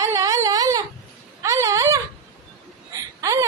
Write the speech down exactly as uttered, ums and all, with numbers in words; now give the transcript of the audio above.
Ala, ala, ala. Ala, ala. Ala.